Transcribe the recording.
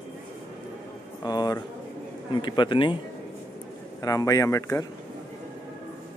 और उनकी पत्नी रामबाई आम्बेडकर।